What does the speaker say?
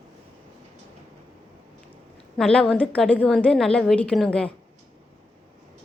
நல்லா வந்து கடுகு வந்து நல்லா வெடிக்கணுங்க.